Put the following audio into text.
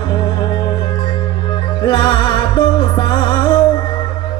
ลาน้องสาว